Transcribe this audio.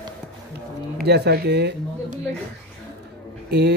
जैसा कि।